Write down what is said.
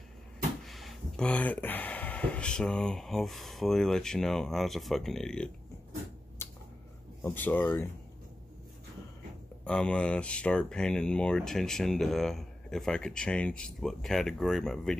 But, so, hopefully let you know I was a fucking idiot. I'm sorry. I'm gonna start paying more attention to if I could change what category my video.